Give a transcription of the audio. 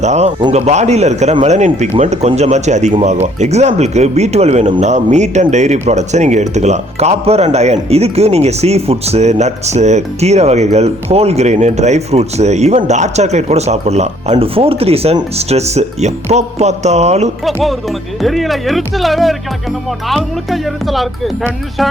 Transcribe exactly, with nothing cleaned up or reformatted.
தான் உங்க பாடியில இருக்கிற மெலனின் பிக்மெண்ட் கொஞ்சமாச்சும் அதிகமாகும். எக்ஸாம்பிளுக்கு பி டுவெல் வேணும்னா meet and diary ப்ராடக்ட்ஸை நீங்க எடுத்துக்கலாம். Copper and iron, இதுக்கு நீங்க sea foods, nuts, கீரை வகைகள், whole grain, dry fruits, even dark chocolate கூட சாப்பிடலாம். And fourth reason stress. எப்போ பார்த்தாலும் கோவம் வருது உனக்கு? தெரியல, எரிச்சலாவே இருக்கு எனக்கு. என்னமோ நாள் முழுக்க எரிச்சலா இருக்கு, டென்ஷன்.